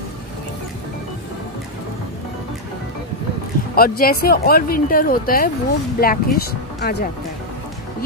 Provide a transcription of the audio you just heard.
और जैसे और विंटर होता है वो ब्लैकिश आ जाता है।